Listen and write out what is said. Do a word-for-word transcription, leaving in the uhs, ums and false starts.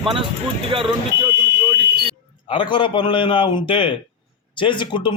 మనస్ఫూర్తిగా రెండు చేతులు జోడించి. అరకొర పనులైనా ఉంటే చేసి కుటుంబ.